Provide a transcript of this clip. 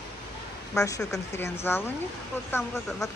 Большой конференц-зал у них вот там вот в